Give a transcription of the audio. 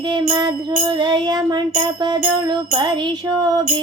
ಮಧೃದಯ ಮಂಟಪದೊಳು ಪರಿಶೋಭಿ.